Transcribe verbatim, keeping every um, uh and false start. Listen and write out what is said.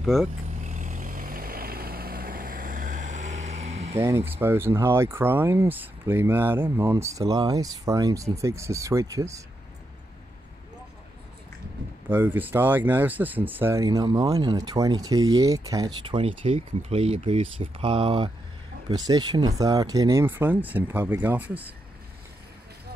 Book. Again, exposing high crimes, blue murder, monster lies, frames and fixes switches, bogus diagnosis, and certainly not mine, and a twenty-two year catch twenty-two, complete abuse of power, position, authority and influence in public office.